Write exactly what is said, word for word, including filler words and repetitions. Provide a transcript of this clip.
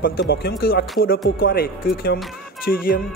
ពឹងទុករបស់ខ្ញុំគឺអត់ខ្ពស់ដូចពួកគាត់ទេគឺខ្ញុំព្យាយាម។